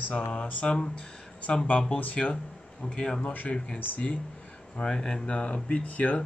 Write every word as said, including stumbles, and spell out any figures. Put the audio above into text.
Uh, some, some bubbles here. Okay, I'm not sure if you can see. All right, and, uh, a bit here.